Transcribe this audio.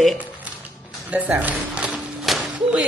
That's not right. Who